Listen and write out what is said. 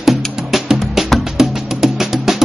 (no speech)